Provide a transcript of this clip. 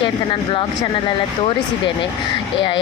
ಅಂತ ನಾನು ಬ್ಲಾಗ್ ಚಾನಲೆಲ್ಲ ತೋರಿಸಿದ್ದೇನೆ.